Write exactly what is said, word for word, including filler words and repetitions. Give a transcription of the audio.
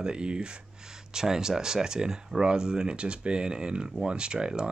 That you've changed that setting rather than it just being in one straight line.